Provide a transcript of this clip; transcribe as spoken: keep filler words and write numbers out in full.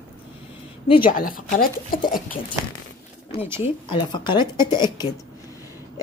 نجي على فقرة أتأكد. نجي على فقرة أتأكد.